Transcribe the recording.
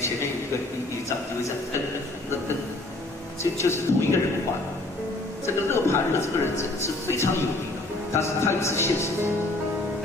前面有一盏灯，红的灯，这就是同一个人画的。这个勒帕热这个人是非常有名的，他也是现实。